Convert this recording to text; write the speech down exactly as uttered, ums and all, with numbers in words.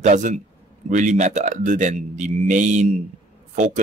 Doesn't really matter other than the main focus.